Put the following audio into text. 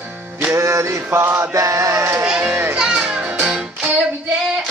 Beautiful day. Every day.